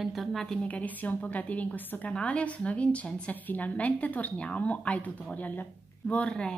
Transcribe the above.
Bentornati miei carissimi un po' creativi in questo canale, io sono Vincenza e finalmente torniamo ai tutorial. Vorrei